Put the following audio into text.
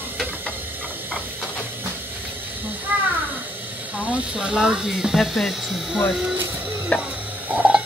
I want to allow the pepper to boil.